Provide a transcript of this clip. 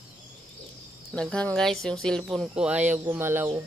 Naghang guys yung cellphone ko, ayaw gumalaw.